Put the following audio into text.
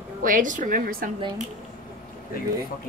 Wait, I just remembered something. Really?